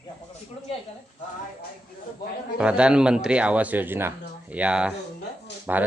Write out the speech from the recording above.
प्रधानमंत्री आवास योजना या भारत.